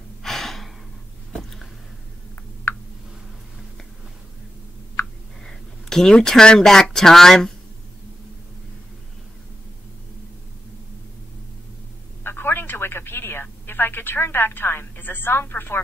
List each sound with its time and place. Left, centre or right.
0.2 s gasp: centre
5.4 s speech: centre
12.2 s telephone: left